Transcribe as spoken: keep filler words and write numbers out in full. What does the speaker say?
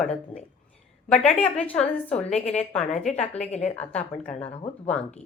पडत नाही. बटाटे आपले छान असे सोलले गेलेत, पाण्याचे टाकले गेलेत. आता आपण करणार आहोत वांगी.